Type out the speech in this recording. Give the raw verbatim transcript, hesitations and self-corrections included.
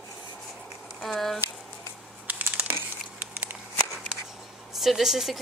Um, so this is the